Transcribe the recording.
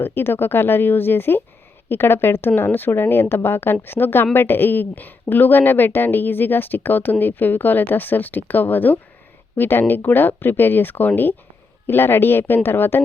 ఇది ఒక colour use చేసి ఇక్కడ పెడుతున్నాను. చూడండి ఎంత బాగా కనిపిస్తుందో. గమ్ పెట్టే ఈ గ్లూగన్నే పెట్టండి, ఈజీగా స్టిక్ అవుతుంది. ఫెవికాల్ అయితే అస్సలు స్టిక్ అవ్వదు. వీటన్ని కూడా ప్రిపేర్ చేసుకోండి. ఇలా రెడీ అయిపోయిన తర్వాత.